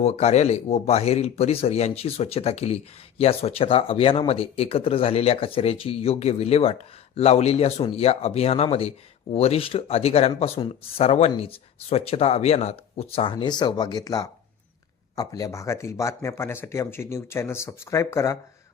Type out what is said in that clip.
कार्यालय व बाहेरील परिसर यांची स्वच्छता केली. या स्वच्छता अभियानामध्ये एकत्र झालेल्या कचऱ्याची योग्य विल्हेवाट लावलेली असून या अभियानामध्ये वरिष्ठ अधिकाऱ्यांपासून सर्वांनीच स्वच्छता अभियानात उत्साहाने सहभाग घेतला. आपल्या भागातील बातम्या पाहण्यासाठी आमचे news channel subscribe करा.